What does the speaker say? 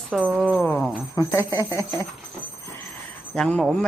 양말 엄마.